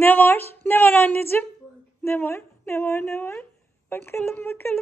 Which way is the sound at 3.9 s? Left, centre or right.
Left.